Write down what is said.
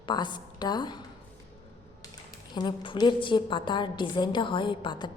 পাঁচটা এখানে ফুলের যে পাতার ডিজাইনটা হয় ওই পাতার।